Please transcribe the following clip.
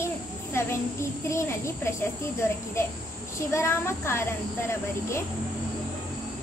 1973ನಲ್ಲಿ ಪ್ರಶಸ್ತಿ ದೊರಕಿದೆ. ಶಿವರಾಮ ಕಾರಂತರವರಿಗೆ.